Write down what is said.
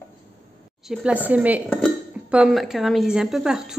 J'ai placé mes pommes caramélisées un peu partout.